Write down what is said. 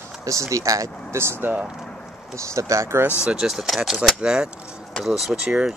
This is the backrest, so it just attaches like that. There's a little switch here.